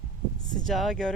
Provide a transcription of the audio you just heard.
Sıcağı.